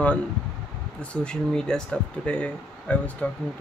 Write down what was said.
On the social media stuff today, I was talking to